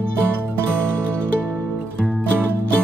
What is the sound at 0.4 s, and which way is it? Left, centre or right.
Music, right.